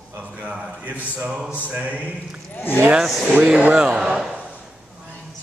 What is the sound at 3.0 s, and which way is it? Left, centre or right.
Speech, centre.